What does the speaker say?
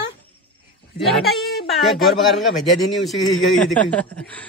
ले बेटा ये ये गोर बगार का भेजा देनी उसी।